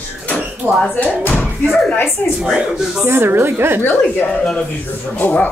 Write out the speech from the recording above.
Closet. These are nice size rooms. Yeah, they're really good. Really good. None of these rooms are Oh, wow.